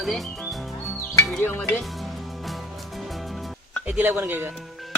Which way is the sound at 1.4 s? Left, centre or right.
Left.